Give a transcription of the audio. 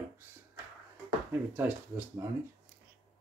Have a taste of this, Marnie.